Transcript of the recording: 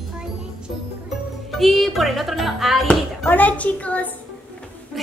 Hola, chicos. Y por el otro lado, Arielita. Hola, chicos.